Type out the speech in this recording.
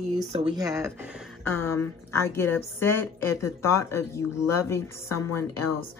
So we have, I get upset at the thought of you loving someone else.